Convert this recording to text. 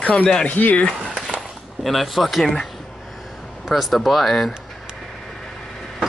Come down here and I fucking press the button.